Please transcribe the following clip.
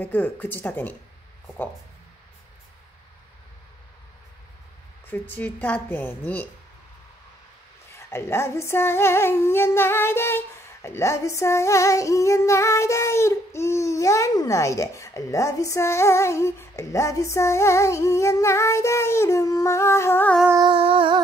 べく口縦に、ここ。口縦に。I love you さえ言えないで I love you さえ言えないでいる、言えないで。 I love you さえ I love you さえ言えないでいる My heart。